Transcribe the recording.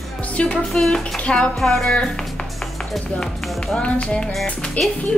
Superfood cacao powder. Just gonna put a bunch in there. If you